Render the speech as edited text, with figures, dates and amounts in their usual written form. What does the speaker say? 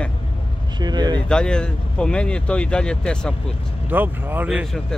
Šire Jer i dalje, po meni je to i dalje tesan put. Dobro, ali...